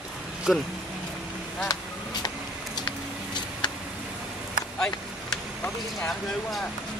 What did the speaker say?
Kinh. Ha. Ê, có biết cái nhà nó ghê quá.